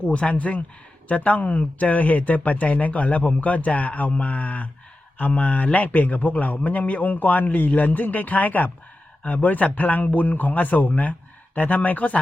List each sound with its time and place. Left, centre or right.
0.0 s a man's voice: left